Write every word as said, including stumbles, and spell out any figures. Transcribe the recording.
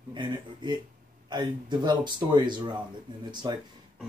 And it, it I developed stories around it, and it's like.